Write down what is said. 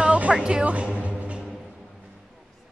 Part 2.